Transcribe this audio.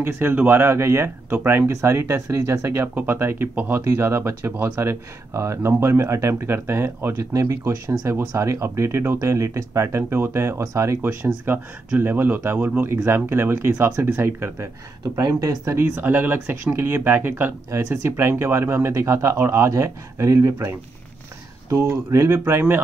की सेल दोबारा आ गई है। तो प्राइम की सारी टेस्ट सीरीज, जैसा कि आपको पता है कि बहुत ही ज़्यादा बच्चे बहुत सारे नंबर में अटेम्प्ट करते हैं और जितने भी क्वेश्चंस हैं वो सारे अपडेटेड होते हैं, लेटेस्ट पैटर्न पे होते हैं और सारे क्वेश्चंस का जो लेवल होता है वो लोग एग्जाम के लेवल के हिसाब से डिसाइड करते हैं। तो prime test series अलग अलग सेक्शन के लिए बैक है। कल एसएससी प्राइम के बारे में हमने देखा था और आज है रेलवे प्राइम। तो रेलवे प्राइम में।